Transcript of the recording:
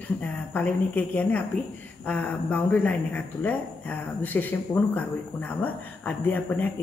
පළවෙනි එකේ කියන්නේ අපි බවුන්ඩරි ලයින් එකක් තුල විශේෂයෙන් පුහුණුකරුවෙක් වුණාම අධ්‍යාපනයක්.